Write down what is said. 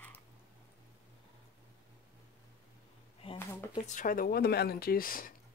And let's try the watermelon juice.